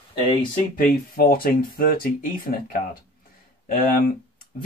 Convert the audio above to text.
A CP1430 Ethernet card.